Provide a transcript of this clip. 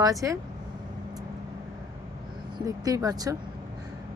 আছে, দেখতেই পাচ্ছ।